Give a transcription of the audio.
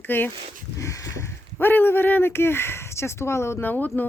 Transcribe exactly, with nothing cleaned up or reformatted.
Варили вареники, частували одна одну.